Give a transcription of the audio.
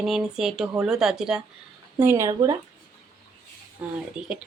নিয়ে নিচ্ছি একটু হলুদ আর জিরা ধনিয়ার গুঁড়া। আর এদিকে।